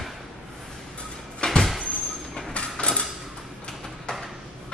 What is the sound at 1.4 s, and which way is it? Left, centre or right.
Vehicle, left.